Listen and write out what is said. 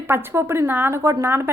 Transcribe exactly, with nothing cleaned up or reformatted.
పచ్చిపప్పుని నాన కూడా నానబె.